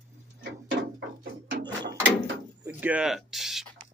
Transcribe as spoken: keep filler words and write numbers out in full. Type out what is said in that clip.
We got